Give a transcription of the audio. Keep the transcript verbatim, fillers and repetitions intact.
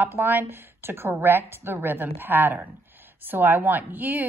Line to correct the rhythm pattern. So I want you